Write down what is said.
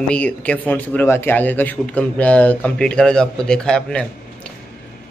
Mummy के phone से पूरा बाकी आगे का शूट कंप्लीट करा जो आपको देखा है आपने।